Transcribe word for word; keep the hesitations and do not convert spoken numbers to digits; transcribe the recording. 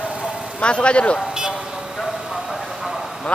Masuk aja dulu.